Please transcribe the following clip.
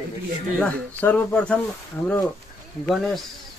ल, सर्वप्रथम हाम्रो गणेश।